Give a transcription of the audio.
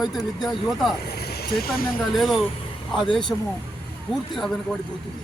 అయితే విద్య యువత చైతన్యంగా లేదో ఆ దేశము పూర్తిగా వెనుకబడిపోతుంది.